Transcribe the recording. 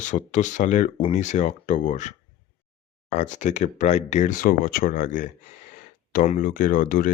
70 সালের 19শে অক্টোবর, আজ থেকে প্রায় 150 বছর আগে তমলুকের অদূরে।